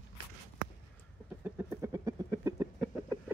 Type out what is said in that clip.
(no speech)